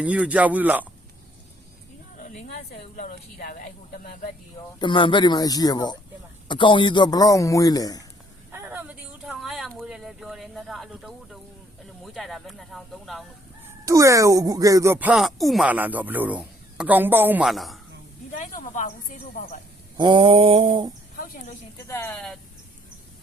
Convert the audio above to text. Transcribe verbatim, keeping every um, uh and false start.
ညီတို့ကြားဘူးလား။ ဒီကတော့လေးငါးဆယ်ဦးလောက်တော့ရှိတာပဲအဲ့ဟိုတမန်ဘက်တီရော။ တမန်ဘက်ဒီမှာရှိရပေါ့။ တင်ပါ။ အကောင်ကြီးတော့ဘလောက်မွေးလဲ။ အဲ့ဒါတော့မသိဘူးတစ်ထောင့်ငါးရာမွေးတယ်လည်းပြောတယ်နှစ်ထောင်အဲ့လိုတဝူတဝူအဲ့လိုမွေးကြတာပဲနှစ်ထောင် သုံးထောင်လို့။ သူ့ရဲ့ဟိုအခုကဲတော့ဖာဥမာလာတော့ဘလို့တော့အကောင်ပေါက်ဥမာလား။ ဒီတိုင်းဆိုမပေါ့ဘူးဆေးထိုးပေါက်ပါ။ ဟော။ ဖောက်ချင်လို့ရှိရင်တက်တက်။